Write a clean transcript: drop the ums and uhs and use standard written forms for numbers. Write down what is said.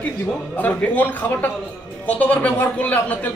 দিব আপনাকে। কোন খাবারটা কতবার ব্যবহার করলে আপনার তেল?